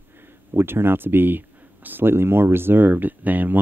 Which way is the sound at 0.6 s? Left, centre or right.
Right.